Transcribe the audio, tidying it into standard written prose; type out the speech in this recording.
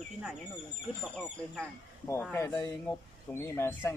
ที่ไหนเนี่ยหนูยังคิดบ่ออกเลยค่ะ ขอแค่ได้งบตรงนี้มาสร้าง